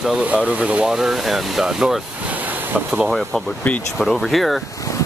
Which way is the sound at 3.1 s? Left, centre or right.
Centre.